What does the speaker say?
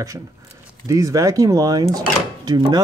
These vacuum lines do not